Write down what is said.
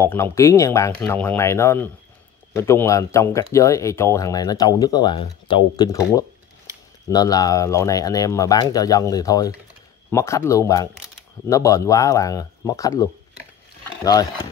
Một nòng kiến nha các bạn, nòng thằng này nó nói chung là trong các giới echo thằng này nó trâu nhất các bạn, trâu kinh khủng lắm. Nên là loại này anh em mà bán cho dân thì thôi mất khách luôn bạn, nó bền quá các bạn, mất khách luôn. Rồi.